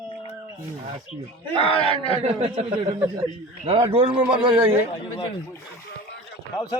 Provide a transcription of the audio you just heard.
दादा, डोल में मत जाइए।